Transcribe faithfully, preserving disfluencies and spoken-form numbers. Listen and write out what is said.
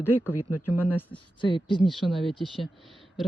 Людей квітнуть. У мене це пізніше навіть іще.